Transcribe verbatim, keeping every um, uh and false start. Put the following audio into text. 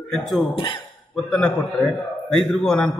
ಹೆಚ್ಚು ಒತ್ತನ್ನು ಕೊಟ್ಟರೆ ರೈತರಿಗೂ ಅನಾನುಕೂಲ.